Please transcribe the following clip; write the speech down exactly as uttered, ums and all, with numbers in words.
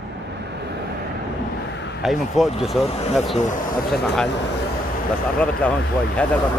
هي من فوق الجسر نفسه، نفس المحل، بس قربت لهون شوي. هذا.